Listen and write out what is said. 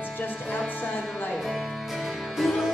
It's just outside the light.